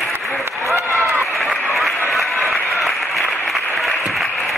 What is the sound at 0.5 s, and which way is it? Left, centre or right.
Applause, right.